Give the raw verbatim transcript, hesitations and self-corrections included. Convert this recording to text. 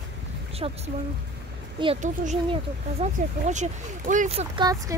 Сейчас посмотрю. Нет, тут уже нет указателя. Короче, улица Ткацкая.